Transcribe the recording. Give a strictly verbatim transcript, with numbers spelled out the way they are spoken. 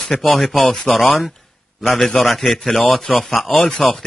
سپاه پاسداران و وزارت اطلاعات را فعال ساخته.